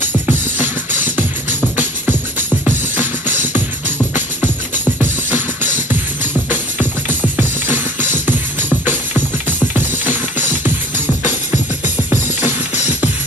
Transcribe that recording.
(no speech)